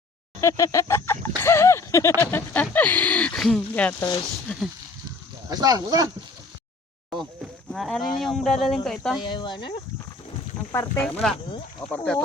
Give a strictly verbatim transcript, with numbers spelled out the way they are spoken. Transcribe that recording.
Gatos. Basta, basta. Ah, alin yung dadalhin ko ito? Ang parte. Kaya mo na. O, parte.